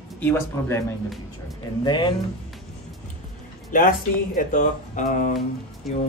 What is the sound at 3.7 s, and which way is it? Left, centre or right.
A man's voice, left.